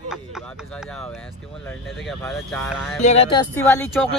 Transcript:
वापस आ जाओ, भैंस के मुंह लड़ने से क्या फायदा, चार आए। ले गए थे 80 वाली चॉकलेट।